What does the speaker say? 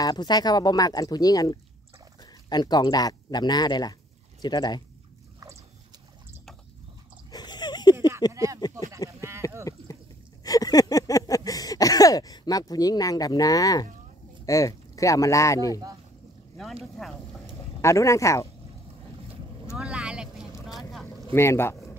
ผู้ชายเขาว่าบ่มักอันผู้หญิงอันกองดากดำนาได้ล่ะ สิเท่าใด มักผู้หญิงนางดำนา เออ คืออามาลานี่ นอนดูเฒ่า เอาดูนางเฒ่า นอนหลายแหละ นอนเถอะ แม่นบ่